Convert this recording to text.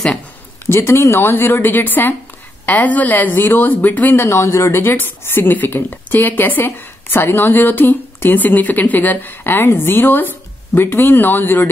हैं, जितनी non zero digits हैं as well as zeros between the non zero digits significant. ठीक है, कैसे? सारी नॉन जीरो थी, 3 significant figure, and zeros between non zero.